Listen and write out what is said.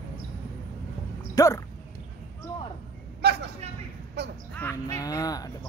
Dor. Enak, ada.